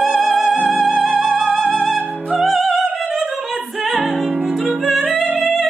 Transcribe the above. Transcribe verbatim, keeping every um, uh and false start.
Comme une demoiselle, vous trouverez.